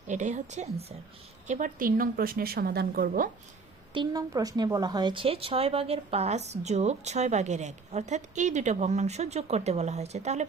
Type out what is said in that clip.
এটাই হচ্ছে অ্যান্সার। এবার 3 নং প্রশ্নের সমাধান করব। 3 নং প্রশ্নে বলা হয়েছে 6 ভাগের 5 যোগ 6 ভাগের 1, অর্থাৎ এই দুটো ভগ্নাংশ যোগ করতে বলা হয়েছে। তাহলে